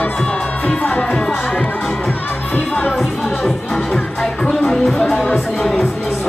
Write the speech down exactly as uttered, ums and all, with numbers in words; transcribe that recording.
Viva la noche. Viva los D J. I couldn't believe what I was living.